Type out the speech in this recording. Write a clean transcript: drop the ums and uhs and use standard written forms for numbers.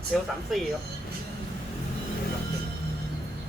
เอว34ครับ เอว34